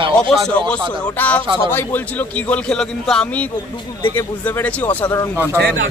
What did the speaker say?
অবশ্যই অবশ্যই, ওটা সবাই বলছিল কি গোল খেলো, কিন্তু আমি ওটুকু দেখে বুঝতে পেরেছি অসাধারণ গোল।